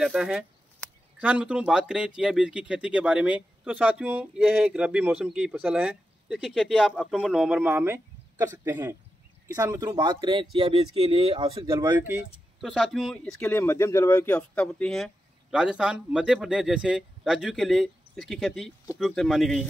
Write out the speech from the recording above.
जाता है। किसान मित्रों, बात करें चिया बीज की खेती के बारे में तो साथियों यह एक रबी मौसम की फसल है। इसकी खेती आप अक्टूबर नवंबर माह में कर सकते हैं। किसान मित्रों, बात करें चिया बीज के लिए आवश्यक जलवायु की तो साथियों इसके लिए मध्यम जलवायु की आवश्यकता होती है। राजस्थान, मध्य प्रदेश जैसे राज्यों के लिए इसकी खेती उपयुक्त मानी गई है।